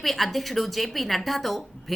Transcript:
అధ్యక్షుడు జేపీ నడ్డాతో.